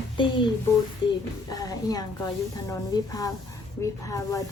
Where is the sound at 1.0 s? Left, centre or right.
Centre.